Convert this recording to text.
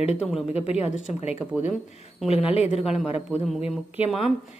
எடுத்து உங்களுக்கு மிகப்பெரிய அதிர்ஷ்டம் கிடைக்க போகுது. உங்களுக்கு நல்ல எதிர்காலம் வரப்போகுது. முக்கியமாக.